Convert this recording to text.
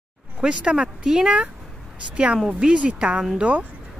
Questa mattina stiamo visitando